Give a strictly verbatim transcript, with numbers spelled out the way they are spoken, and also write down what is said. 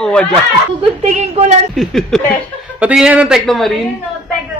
Kuha dyan. Guntingin ko lang. Patingin niya ng Techno Marine. Ayun o, teka.